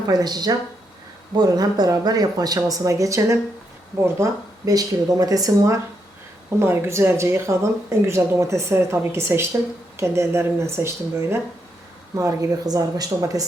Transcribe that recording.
Paylaşacağım. Buyurun hep beraber yapma aşamasına geçelim. Burada 5 kilo domatesim var. Bunları güzelce yıkadım. En güzel domatesleri tabii ki seçtim. Kendi ellerimle seçtim böyle. Nar gibi kızarmış domates.